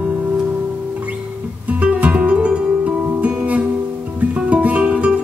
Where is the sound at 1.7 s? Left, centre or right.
Right.